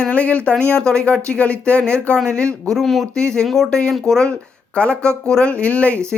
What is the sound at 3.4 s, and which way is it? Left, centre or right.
Speech, centre.